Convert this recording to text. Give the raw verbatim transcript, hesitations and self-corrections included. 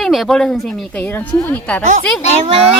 선생님 애벌레 선생님이니까 얘랑 친구니까 알았지? 애벌레.